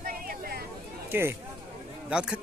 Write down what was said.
কে দাওয়াত খেতে?